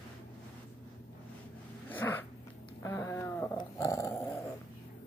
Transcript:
(no speech)